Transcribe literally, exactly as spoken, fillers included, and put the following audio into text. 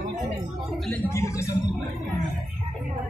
Alin, di mo.